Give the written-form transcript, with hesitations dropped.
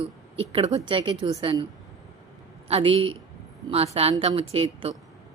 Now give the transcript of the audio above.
ఇక్కడికి వచ్చాకే చూశాను. అది మా శాంతమ్మ చేత్తో.